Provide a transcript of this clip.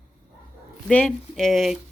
Ve